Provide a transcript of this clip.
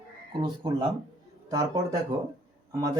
Close করলাম। তারপর দেখো আমাদের।